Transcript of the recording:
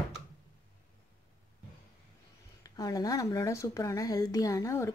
அவ்வளோதான், நம்மளோட சூப்பரான ஹெல்த்தியான ஒரு